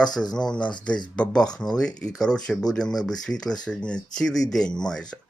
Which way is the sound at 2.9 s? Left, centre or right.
Left.